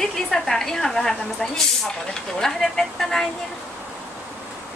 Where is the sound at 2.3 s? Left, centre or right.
Centre.